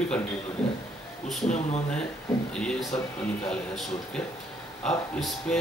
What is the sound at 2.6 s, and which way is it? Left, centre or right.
Speech, centre.